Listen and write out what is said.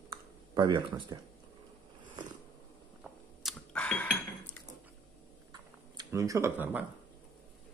Поверхности. Ну ничего, так нормально.